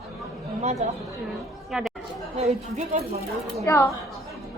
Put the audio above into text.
안 맞아. 응. 야, 나 왜 두 개까지 만들었어? 야.